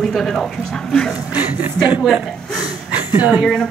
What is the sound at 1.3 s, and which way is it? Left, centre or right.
Speech, right.